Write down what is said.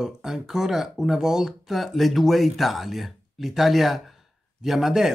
Ancora una volta le due Italie, l'Italia di Amadeo.